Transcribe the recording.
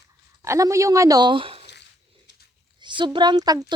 Alam mo yung ano, sobrang tagto.